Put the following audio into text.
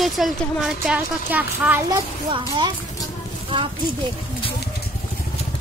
चलते हमारे प्यार का क्या हालत हुआ है, आप ही देख लीजिए।